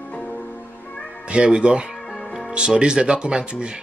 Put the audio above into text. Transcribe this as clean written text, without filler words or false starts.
Here we go. So this is the document.